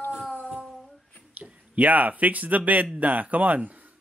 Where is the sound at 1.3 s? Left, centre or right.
Right.